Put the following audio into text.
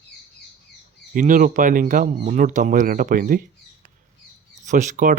200 రూపాయలు ఇంకా 390 గంట పోయింది. First quarter.